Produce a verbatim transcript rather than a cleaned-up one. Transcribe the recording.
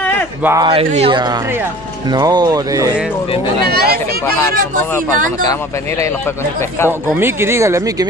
Vaya. No, de... De, de, de, le puede dejar su número para cuando queramos venir, ahí los puede coger pescado. Con, con Miki, dígale a Miki.